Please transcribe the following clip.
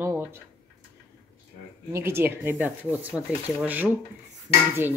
Ну вот. Нигде, ребят, вот смотрите, вожу. Нигде.